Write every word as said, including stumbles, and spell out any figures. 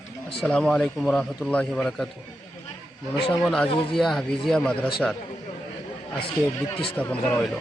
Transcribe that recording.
আসসালামু আলাইকুম রহমতুল্লাহ বারাকাতু। মনসাগঞ্জ আজিজিয়া হাফিজিয়া মাদ্রাসার আজকে ভিত্তি স্থাপন করা হইল।